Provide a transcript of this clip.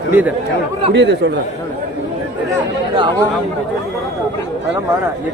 புரியுது புரியுது சொல்றேன். அதெல்லாம்.